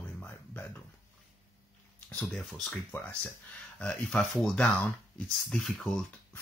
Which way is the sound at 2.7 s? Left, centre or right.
Left.